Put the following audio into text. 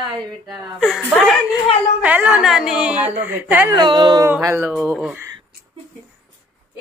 Bye बेटा। Bye. Hello. Hello नानी। Hello बेटा। हेलो। हेलो।